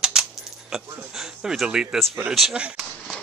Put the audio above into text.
Let me delete this footage.